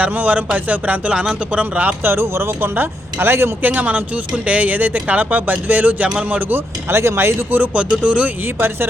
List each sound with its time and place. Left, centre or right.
0.0 s speech: right
1.1 s speech: centre
2.0 s speech: right
3.6 s speech: right
6.9 s speech: right
7.8 s speech: right
8.5 s speech: right